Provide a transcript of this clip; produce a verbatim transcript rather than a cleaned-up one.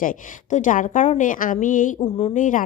যায়। তো যার কারণে আমি এই উনুনেই।